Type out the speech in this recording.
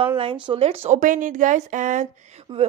Online. So let's open it guys, and